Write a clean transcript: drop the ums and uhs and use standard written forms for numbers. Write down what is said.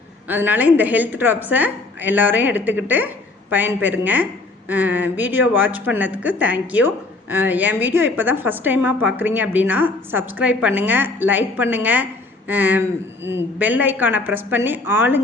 அதனால் இந்த ஹெல்த் ட்ராப்ஸை எல்லோரும் எடுத்துக்கிட்டு பயன்பெறுங்க. வீடியோ வாட்ச் பண்ணதுக்கு thank you. N video இப்போ தான் ஃபஸ்ட் டைமாக பார்க்குறீங்க அப்படின்னா சப்ஸ்கிரைப் பண்ணுங்கள், லைக் பண்ணுங்கள், பெல் ஐக்கானை ப்ரெஸ் பண்ணி ஆளுங்க.